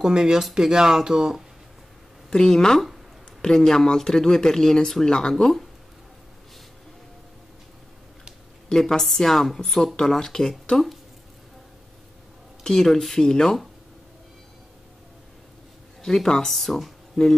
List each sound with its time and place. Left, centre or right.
0.0 s speech: centre
2.3 s speech: centre
5.4 s speech: centre
8.6 s speech: centre
12.8 s speech: centre
16.0 s a woman's voice: centre